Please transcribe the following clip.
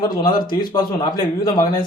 2023 पासून आपल्या विविध मागण्या.